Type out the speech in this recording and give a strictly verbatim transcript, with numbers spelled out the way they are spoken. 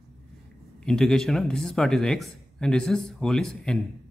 Integration of this is part is x and this is whole is n.